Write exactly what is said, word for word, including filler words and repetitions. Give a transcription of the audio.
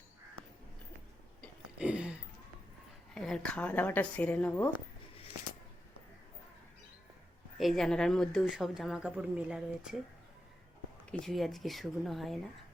এবার খাওয়া দাওয়াটা সেরে নেবো। এই জানালার মধ্যেও সব জামা কাপড় মেলা রয়েছে, কিছুই আজকে শুকনো হয় না।